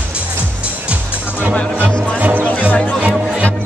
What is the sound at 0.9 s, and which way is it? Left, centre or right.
Music, right.